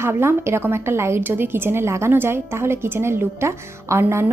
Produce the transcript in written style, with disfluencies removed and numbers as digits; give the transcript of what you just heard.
ভাবলাম এরকম একটা লাইট যদি কিচেনে লাগানো যায় তাহলে কিচেনের লুকটা অন্যান্য।